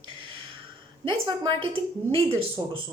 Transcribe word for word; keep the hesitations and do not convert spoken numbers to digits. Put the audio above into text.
Network marketing nedir sorusunu.